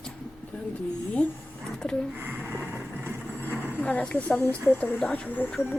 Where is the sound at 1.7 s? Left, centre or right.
Centre.